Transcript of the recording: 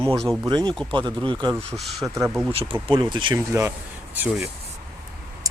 Можна в буряні копати, другі кажуть, що ще треба лучше прополювати, чим для цієї.